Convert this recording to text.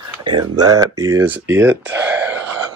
And that is it.